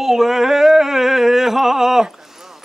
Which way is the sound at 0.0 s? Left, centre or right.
Centre.